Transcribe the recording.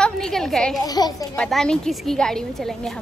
हम निकल गए, पता नहीं किसकी गाड़ी में चलेंगे हम।